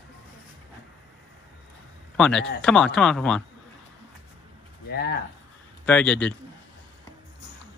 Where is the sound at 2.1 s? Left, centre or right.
Centre.